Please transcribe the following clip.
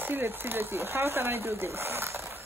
See, let's see, let's see. How can I do this?